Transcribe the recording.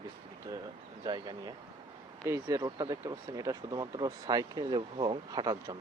বিস্তৃত জায়গা নিয়ে। এই যে রোডটা দেখতে পাচ্ছেন, এটা শুধুমাত্র সাইকেল এবং হাঁটার জন্য।